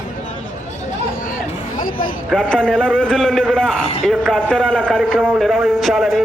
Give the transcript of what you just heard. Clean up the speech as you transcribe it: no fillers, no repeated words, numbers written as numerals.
గత నెల రోజుల నుండి కూడా ఈ యొక్క అత్తరాల కార్యక్రమం నిర్వహించాలని.